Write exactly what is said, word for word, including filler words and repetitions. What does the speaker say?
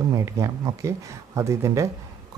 മേടിക്കാം. ഓക്കെ, അത് ഇതിന്റെ.